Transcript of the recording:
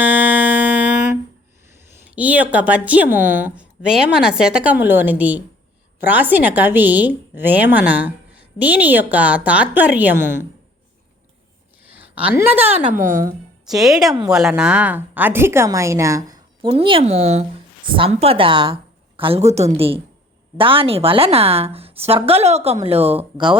ఈ యొక్క పద్యము వేమన శతకములోనిది. వ్రాసిన కవి వేమన. దీని యొక్క తాత్పర్యము: అన్నదానము చేయడం వలన అధికమైన పుణ్యము, సంపద కలుగుతుంది. దాని వలన స్వర్గలోకంలో గౌరవ.